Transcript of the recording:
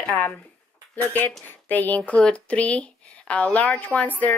Look at, they include three large ones.